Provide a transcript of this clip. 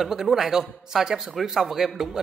Ấn vào cái nút này thôi, sao chép script xong vào game đúng.